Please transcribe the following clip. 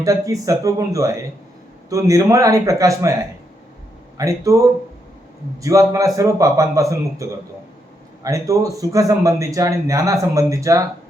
म्हणतात की सत्वगुण जो आहे तो निर्मळ आणि प्रकाशमय आहे आणि तो जीवात्माला सर्व पापांपासून मुक्त करतो आणि तो सुखसंबंधीच्या आणि ज्ञानासंबंधीच्या.